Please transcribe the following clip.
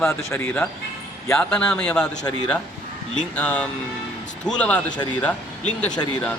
ಶರೀರ, ಯಾತನಾಮಯವಾದ ಶರೀರ, ಸ್ಥೂಲವಾದ ಶರೀರ, ಲಿಂಗ ಶರೀರ.